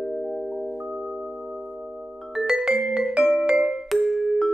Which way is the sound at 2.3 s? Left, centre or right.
Centre.